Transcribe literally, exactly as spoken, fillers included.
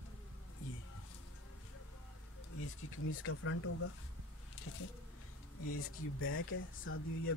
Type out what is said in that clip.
ये ये इसकी कमीज़ का फ्रंट होगा, ठीक है। ये इसकी बैक है, साथ दी हुई है।